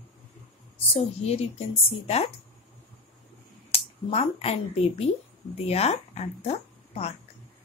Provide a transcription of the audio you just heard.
So here you can see that mom and baby, they are at the park.